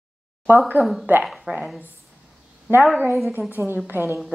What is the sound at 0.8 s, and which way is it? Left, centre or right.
Speech, right.